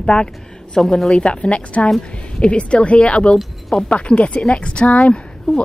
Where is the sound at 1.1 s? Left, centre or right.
Left.